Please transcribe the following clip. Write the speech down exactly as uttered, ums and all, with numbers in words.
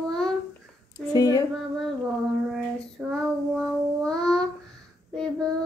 See you. Wow, wow, wow.